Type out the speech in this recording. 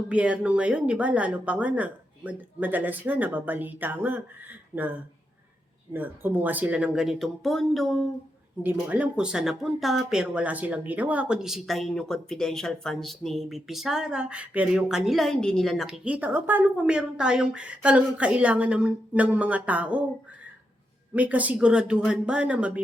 Gobyerno ngayon, 'di ba, lalo pa nga na madalas nga nababalita nga na kumuha sila ng ganitong pondo, hindi mo alam kung saan napunta, pero wala silang ginawa kundi sitahin yung confidential funds ni VP Sara, pero yung kanila hindi nila nakikita. O paano kung meron tayong talagang kailangan ng mga tao? May kasiguraduhan ba na